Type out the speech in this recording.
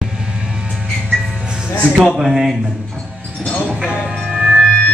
This is called The Hangman. Okay.